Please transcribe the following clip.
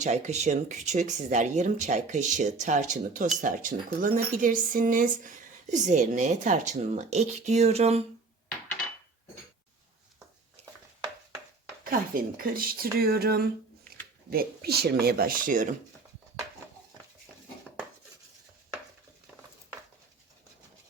Çay kaşığım küçük. Sizler yarım çay kaşığı tarçını, toz tarçını kullanabilirsiniz. Üzerine tarçınımı ekliyorum. Kahvemi karıştırıyorum ve pişirmeye başlıyorum.